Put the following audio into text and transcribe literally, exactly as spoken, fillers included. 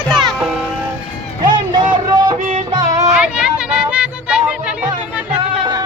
आणि आता ना राधाताई भेटायला येतो म्हणलं तर बघा.